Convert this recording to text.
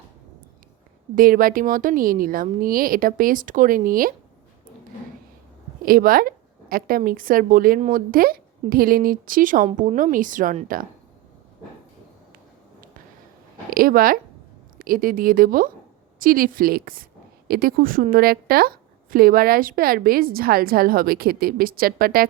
1.5 বাটি মতো নিয়ে নিলাম। নিয়ে এটা পেস্ট করে নিয়ে এবার একটা মিক্সার বোলের মধ্যে ঢেলে নিচ্ছি সম্পূর্ণ মিশ্রণটা। এবার এতে দিয়ে দেব চিলি ফ্লেক্স। এতে খুব সুন্দর একটা ফ্লেভার আসবে আর বেশ ঝাল ঝাল হবে খেতে, বেশ চটপটা।